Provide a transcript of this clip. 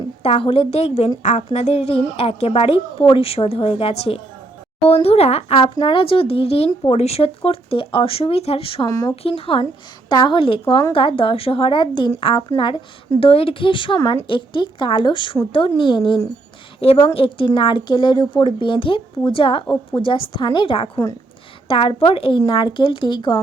তাহলে দেখবেন আপনাদের ঋণ একেবারেই পরিশোধ হয়ে গেছে। বন্ধুরা, আপনারা যদি ঋণ পরিশোধ করতে অসুবিধার সম্মুখীন হন, তাহলে গঙ্গা দশহরার দিন আপনার দৈর্ঘ্যের সমান একটি কালো সুতো নিয়ে নিন এবং একটি নারকেলের উপর বেঁধে পূজা ও পূজা স্থানে রাখুন। তারপর এই নারকেলটি।